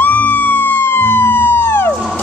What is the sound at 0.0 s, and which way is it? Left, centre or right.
Emergency vehicle, left.